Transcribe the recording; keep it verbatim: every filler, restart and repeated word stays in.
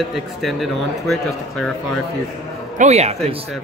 Extended onto it just to clarify a few Oh yeah, things.